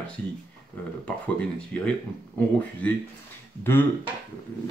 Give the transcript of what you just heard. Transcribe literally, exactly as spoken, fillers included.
Merci, euh, parfois bien inspirés, ont, ont refusé de